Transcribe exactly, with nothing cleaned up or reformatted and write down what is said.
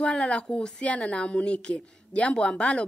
Swala la kuhusiana na Amunike, jambo ambalo.